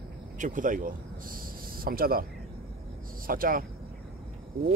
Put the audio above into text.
좀 크다 이거. 3자다. 4자.